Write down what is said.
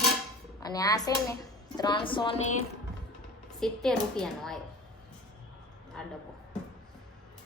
અને આ છે ને 370 રૂપિયાનો આવ્યો આ ડબ્બો.